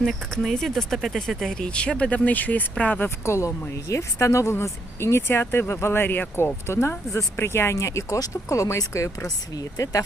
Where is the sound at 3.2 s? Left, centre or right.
Left.